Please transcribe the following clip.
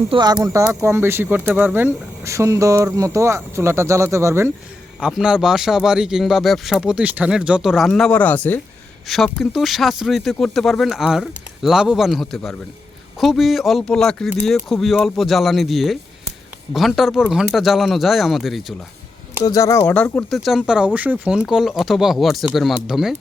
কিন্তু আগুনটা কম বেশি করতে পারবেন, সুন্দর মতো চুলাটা জ্বালাতে পারবেন। আপনার বাসা বাড়ি কিংবা ব্যবসা প্রতিষ্ঠানের যত রান্না বাড়া আছে সব কিন্তু সাশ্রয়ীতে করতে পারবেন আর লাভবান হতে পারবেন। খুবই অল্প লাকড়ি দিয়ে, খুবই অল্প জ্বালানি দিয়ে ঘন্টার পর ঘন্টা জ্বালানো যায় আমাদের এই চুলা। তো যারা অর্ডার করতে চান তারা অবশ্যই ফোন কল অথবা হোয়াটসঅ্যাপের মাধ্যমে।